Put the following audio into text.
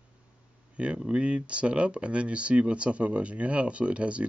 Here, read setup, and then you see what software version you have. So it has